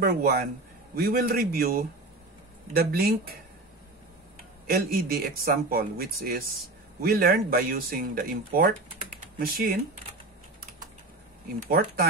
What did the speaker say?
Number 1, we will review the blink LED example, which is we learned by using the import machine, import.